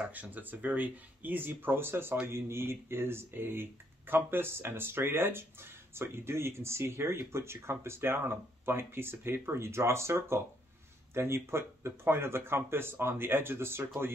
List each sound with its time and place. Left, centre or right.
0.0 s speech: right